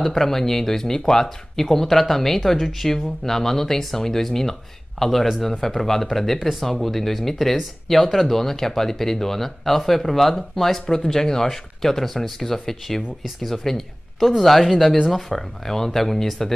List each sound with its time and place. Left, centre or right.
0.0 s speech: centre